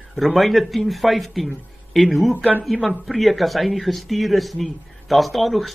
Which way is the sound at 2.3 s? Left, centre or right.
Right.